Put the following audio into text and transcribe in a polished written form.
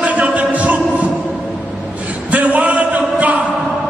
Knowledge of the truth, the word of God.